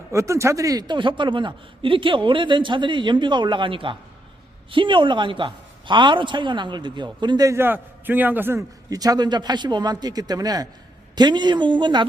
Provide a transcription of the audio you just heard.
어떤 차들이 또 효과를 보냐. 이렇게 오래된 차들이 연비가 올라가니까, 힘이 올라가니까 바로 차이가 난 걸 느껴요. 그런데 이제 중요한 것은 이 차도 이제 85만 뛰기 때문에 데미지 먹은 건 나도.